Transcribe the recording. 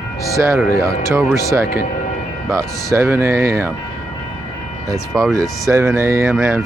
Saturday, October 2nd, about 7 a.m. That's probably the 7 a.m.